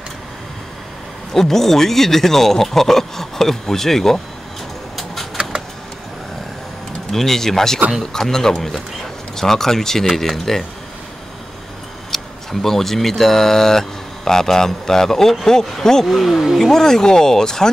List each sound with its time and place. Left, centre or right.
1.3 s speech: centre
4.9 s bird: centre
7.1 s speech: centre
12.1 s speech: centre
16.1 s speech: centre
16.5 s speech: centre